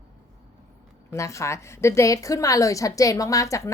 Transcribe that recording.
นะคะ The Death ขึ้นมาเลยชัดเจนมาก ๆ จาก